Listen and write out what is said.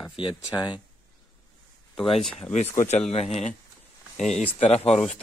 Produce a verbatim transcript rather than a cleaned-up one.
काफ़ी अच्छा है। तो गाइज अभी इसको चल रहे हैं इस तरफ और उस तरफ।